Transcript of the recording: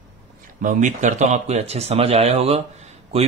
मैं उम्मीद करता हूं आपको अच्छे समझ आया होगा। कोई।